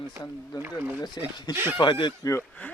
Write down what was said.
İnsan döndü döndü seni hiç ifade etmiyor.